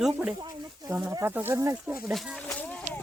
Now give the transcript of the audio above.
ઉપડે. તો હમણાં પાટો કરી નાખીએ આપણે.